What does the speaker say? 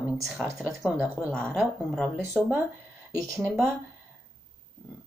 ვინც ხართ, რა თქმა უნდა, ყველა არა, უმრავლესობა იქნება.